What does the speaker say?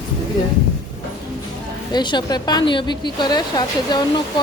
এই শপটায় পানীয় বিক্রি করে, সাথে যে অন্য।